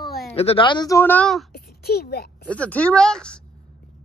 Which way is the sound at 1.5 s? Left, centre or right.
Left.